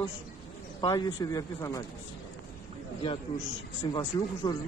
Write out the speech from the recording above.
Πάγιες ή διαρκείς ανάγκες. Για τους συμβασιούχους.